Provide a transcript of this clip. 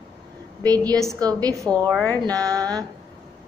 videos ko before na.